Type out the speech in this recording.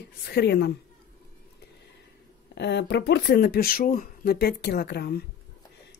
С хреном. Пропорции напишу на 5 килограмм.